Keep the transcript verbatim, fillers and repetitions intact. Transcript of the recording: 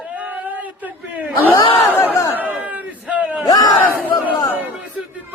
আল্লাহু আকবার। ইয়া রাসূলুল্লাহ।